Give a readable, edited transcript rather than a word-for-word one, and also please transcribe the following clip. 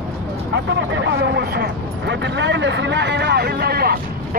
A taɓa kwakwalen wasu. Wa billahi la ilaha illa huwa.